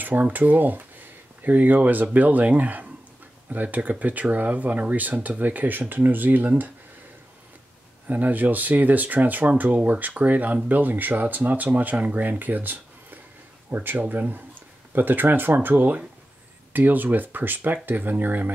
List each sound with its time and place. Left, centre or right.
0.0 s speech: right
8.1 s speech: right